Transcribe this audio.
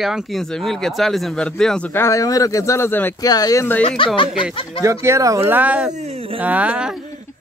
Ya van 15,000 quetzales invertidos en su casa. Yo miro que solo se me queda viendo ahí como que yo quiero hablar. Ah.